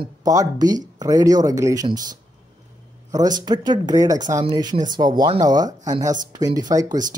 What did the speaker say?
Part B, Radio Regulations. Restricted grade examination is for 1 hour and has 25 questions.